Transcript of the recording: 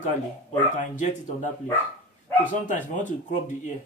Or you can inject it on that place. So sometimes you want to crop the hair.